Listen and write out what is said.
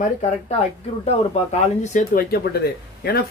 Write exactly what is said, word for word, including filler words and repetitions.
மாதிரி கரெக்டாக அக்யூரேட்டாக ஒரு ப- கால் இன்ச்சு சேர்த்து வைக்கப்பட்டது. ஏன்னா.